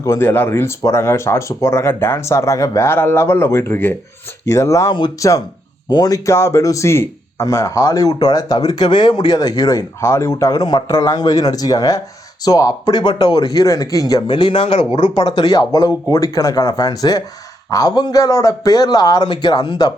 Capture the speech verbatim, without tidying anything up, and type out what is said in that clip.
வந்து எல்லாரும் ரீல்ஸ் போடுறாங்க, ஷார்ட்ஸ் போடுறாங்க, டான்ஸ் ஆடுறாங்க, வேற லெவலில் போயிட்டுருக்கு. இதெல்லாம் உச்சம். மோனிகா பெலுசி நம்ம ஹாலிவுட்டோட தவிர்க்கவே முடியாத ஹீரோயின். ஹாலிவுட் ஆகட்டும் மற்ற லாங்குவேஜும் நடிச்சிருக்காங்க. ஸோ அப்படிப்பட்ட ஒரு ஹீரோயினுக்கு இங்கே மெலினாங்கிற ஒரு படத்துலேயே அவ்வளவு கோடிக்கணக்கான ஃபேன்ஸு. அவங்களோட பேரில் ஆரம்பிக்கிற அந்த